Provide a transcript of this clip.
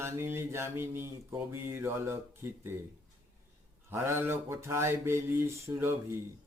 আনিলি যামিনী কবির অলক্ষিতে। হারালো কোথায় বেলি সুরভি।